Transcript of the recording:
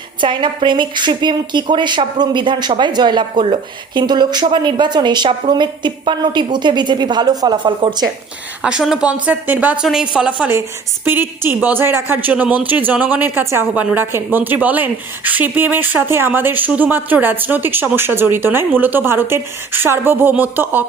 China প্রেমিক CPM কি করে সাব্রুম বিধানসভায় জয়লাভ করলো? কিন্তু লোকসভা নির্বাচনে সাব্রুমের 53টি বুথে বিজেপি ভালো ফলাফল করছে। আসন্ন পঞ্চায়েত নির্বাচনে এই ফলাফলে স্পিরিটটি বজায় রাখার জন্য মন্ত্রী জনগণের কাছে আহ্বান রাখেন। মন্ত্রী বলেন, সিপিএম এর সাথে আমাদের শুধুমাত্র রাজনৈতিক সমস্যা জড়িত নয়, মূলত ভারতের সার্বভৌমত্ব।